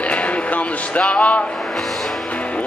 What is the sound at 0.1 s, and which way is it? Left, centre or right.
Music, left.